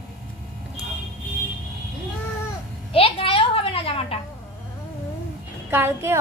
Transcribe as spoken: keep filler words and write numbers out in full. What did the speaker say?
এ গায়েও হবে না জামাটা। কালকে।